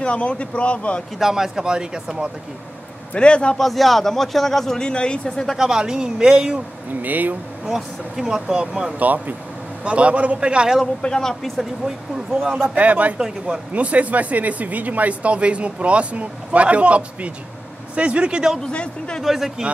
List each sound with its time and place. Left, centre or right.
0.0 s speech: left
1.2 s speech: centre
3.2 s speech: left
3.5 s speech: centre
5.6 s speech: centre
6.9 s a man's voice: right
7.6 s speech: centre
9.8 s speech: right
11.0 s speech: centre
12.6 s a man's voice: right
18.7 s speech: left
19.2 s speech: centre